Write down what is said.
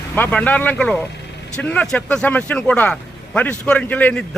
మా బండారులంకలో చిన్న చెత్త సమస్యను కూడా పరిష్కరించలేని.